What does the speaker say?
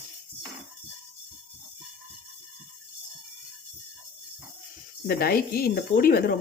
இந்த டைக்கு இந்த பொடி வந்து ரொம்ப